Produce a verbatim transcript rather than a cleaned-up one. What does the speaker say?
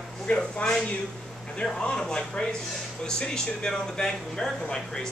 We're gonna fine you, and they're on them like crazy. Well, the city should have been on the Bank of America like crazy.